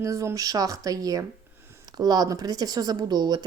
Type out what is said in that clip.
Низом шахта є. Ладно, прийдеться все забудовувати.